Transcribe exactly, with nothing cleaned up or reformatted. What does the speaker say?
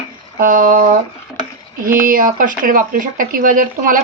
ही custard वापरू शकता किंवा जर तुम्हाला.